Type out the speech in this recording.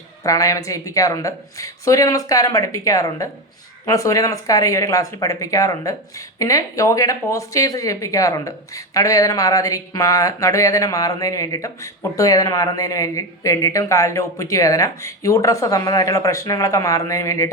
പ്രാണായാമം ചെയ്യിപ്പിക്കാറുണ്ട്. സൂര്യ നമസ്കാരം പഠിപ്പിക്കാറുണ്ട്. നമ്മൾ സൂര്യ നമസ്കാരം ഈ ഒരു ക്ലാസ്സിൽ പഠിപ്പിക്കാറുണ്ട്. പിന്നെ യോഗയുടെ പോസ്റ്റേഴ്സ് ചെയ്യിപ്പിക്കാറുണ്ട്. നടുവേദന മാറുന്നതിന് വേണ്ടിയിട്ടും മുട്ടുവേദന മാറുന്നതിന് വേണ്ടിയിട്ടും കാലിൻ്റെ ഉപ്പുറ്റി വേദന, യൂട്രസ് സംബന്ധമായിട്ടുള്ള പ്രശ്നങ്ങളൊക്കെ മാറുന്നതിന് വേണ്ടിയിട്ട്.